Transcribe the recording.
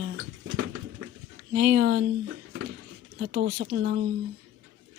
Ngayon, natusok ng